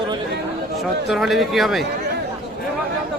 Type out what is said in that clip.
70 হলে বিক্রি হবে।